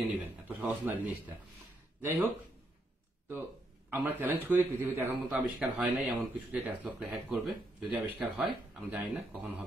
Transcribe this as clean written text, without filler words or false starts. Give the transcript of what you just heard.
নেবেন, এত সহজ না জিনিসটা। যাই হোক, তো আমরা চ্যালেঞ্জ করি, পৃথিবীতে এখন পর্যন্ত আবিষ্কার হয় নাই এমন কিছু যে টেসলককে হ্যাক করবে। যদি আবিষ্কার হয়, আমি জানি না কখন হবে।